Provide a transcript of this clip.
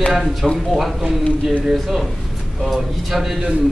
대한 정보 활동 문제에 대해서 2차 대전.